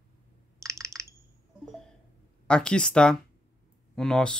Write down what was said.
Aqui está o nosso